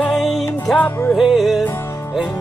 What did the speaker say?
Copperhead.